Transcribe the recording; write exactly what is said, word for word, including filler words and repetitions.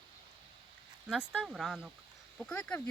Настав ранок, покликав.